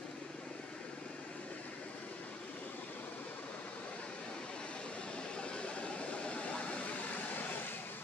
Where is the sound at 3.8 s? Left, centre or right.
Left.